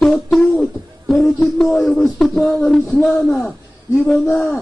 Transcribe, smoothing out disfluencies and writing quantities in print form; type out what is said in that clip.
То тут переді мною виступала Руслана, і вона.